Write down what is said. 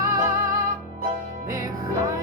Нехай.